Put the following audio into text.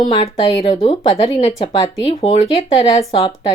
ಮಾಡ್ತಾ ಇರೋದು ಪದರಿನ ಚಪಾತಿ, ಹೋಳಿಗೆ ಥರ ಸಾಫ್ಟ್.